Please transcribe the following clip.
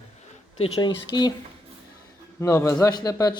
Tyczyński. Nowe zaślepeczki.